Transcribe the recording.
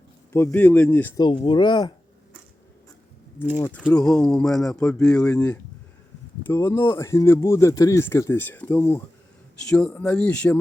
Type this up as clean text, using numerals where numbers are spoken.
Побілені стовбура, от кругом у мене побілені, то воно і не буде тріскатись, тому що навіщо